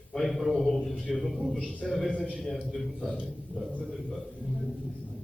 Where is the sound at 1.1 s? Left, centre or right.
Centre.